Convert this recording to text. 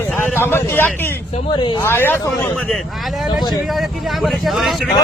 थांबा की, या की. समोर आहे. हा, या समोर. मध्ये.